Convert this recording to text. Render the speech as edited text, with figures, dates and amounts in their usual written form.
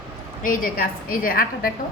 এই যে গাছ, এই যে আটা দেখো।